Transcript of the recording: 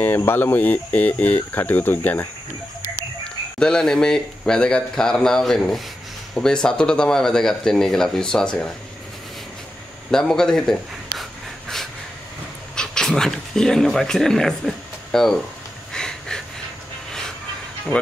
බලමු ඒ ඒ කටයුතු ගැන. මුදල නෙමෙයි වැදගත් කාරණාව වෙන්නේ. ඔබේ සතුට තමයි වැදගත් වෙන්නේ කියලා අපි විශ්වාස කරන්නේ. දැන් මොකද හිතෙන්නේ? මට කියන්න වචන නෑ සර්. ඔව්.